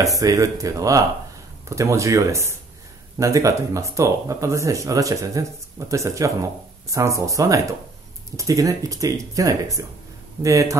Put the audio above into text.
吸えるっていうのはとても重要です。なぜかと言いますと、やっぱ私たちはこの酸素を吸わないと生きていけないわけですよ。で、炭